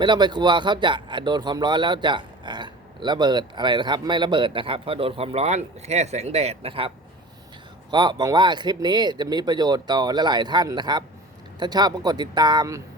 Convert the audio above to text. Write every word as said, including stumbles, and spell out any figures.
ไม่ต้องไปกลัวเขาจะโดนความร้อนแล้วจะ ระเบิดอะไรนะครับ ไม่ระเบิดนะครับ เพราะโดนความร้อนแค่แสงแดดนะครับ ก็หวังว่าคลิปนี้จะมีประโยชน์ต่อหลายๆท่านนะครับ ถ้าชอบก็กดติดตาม